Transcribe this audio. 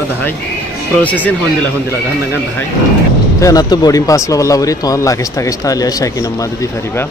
Dahái, processing hondilla hondilla dahán nangan dahái. Te enattu boarding pass lobolla buli tuáñr luggage taggage táile check-in or mazé di fariba.